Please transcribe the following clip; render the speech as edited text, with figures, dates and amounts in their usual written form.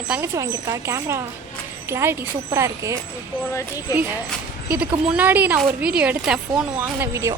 தங்கச்சி வாங்கியிருக்கா. Camera clarity சூப்பராக இருக்குது. இதுக்கு முன்னாடி நான் ஒரு வீடியோ எடுத்தேன், ஃபோன் வாங்கின வீடியோ.